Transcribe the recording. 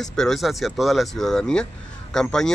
Pero es hacia toda la ciudadanía. Campaña.